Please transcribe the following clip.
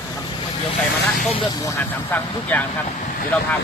ก๋วยเตี๋ยวไก่มะระต้มเลือดหมูอาหารตามสั่งทุกอย่างครับเดี๋ยวเราพา